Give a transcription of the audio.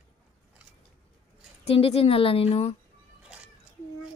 ತಿಂಡಿ ತಿನ್ನಲ್ಲ ನೀನು?